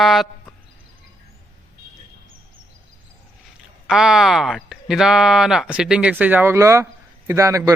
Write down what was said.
8. ನಿಧಾನ. Sitting exercise ಯಾವಾಗಲೂ ನಿಧಾನಕ್ಕೆ.